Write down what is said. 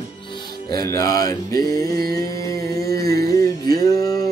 And I need you.